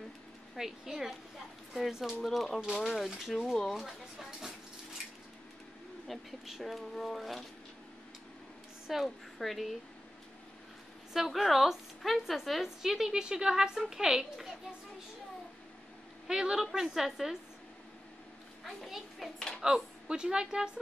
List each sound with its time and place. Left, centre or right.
0.6 s a woman's voice: centre
6.0 s speech: centre
8.8 s a woman's voice: centre
11.1 s a woman's voice: centre
16.3 s a woman's voice: centre
18.6 s a child's voice: centre
19.6 s a woman's voice: centre